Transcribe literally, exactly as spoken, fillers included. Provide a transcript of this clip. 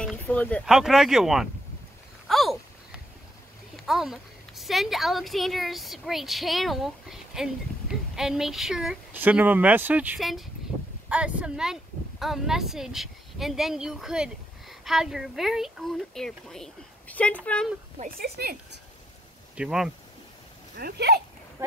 And you fold the How could I get one? Oh, um, send Alexander's Great Channel and and make sure send him a message. Send us a, men, a message, and then you could have your very own airplane sent from my assistant. Do you want? Okay.